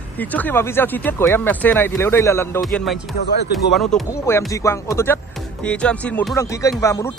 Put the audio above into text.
Thì trước khi vào video chi tiết của em Mercedes này thì nếu đây là lần đầu tiên mà anh chị theo dõi được kênh mua bán ô tô cũ của em Duy Quang ô tô chất thì cho em xin một nút đăng ký kênh và một nút.